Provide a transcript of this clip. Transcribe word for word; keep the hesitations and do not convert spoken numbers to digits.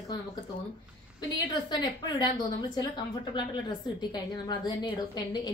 നമുക്ക് തോന്നും. പിന്നെ ഈ ഡ്രസ്സ് തന്നെ എപ്പോഴും ഇടാൻ തോന്നും. നമ്മൾ ചില കംഫർട്ടബിൾ ആയിട്ടുള്ള ഡ്രസ്സ് കിട്ടിക്കഴിഞ്ഞാൽ നമ്മൾ അത് തന്നെ ഇടും. എന്നെ.